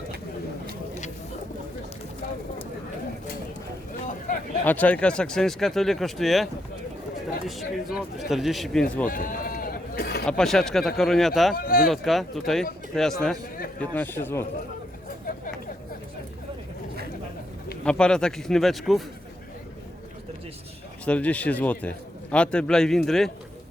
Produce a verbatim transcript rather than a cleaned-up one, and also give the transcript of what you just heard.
A czajka saksońska to ile kosztuje? czterdzieści pięć złotych. czterdzieści pięć złotych. A pasiaczka ta koroniata, wylotka tutaj, to jasne, piętnaście złotych. A para takich nyweczków? czterdzieści. czterdzieści złotych. A te blajwindry?